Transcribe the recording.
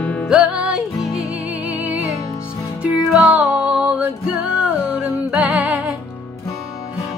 The years, through all the good and bad.